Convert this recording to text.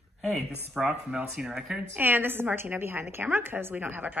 Hey, this is Brock from Melusina Records. And this is Martina behind the camera because we don't have a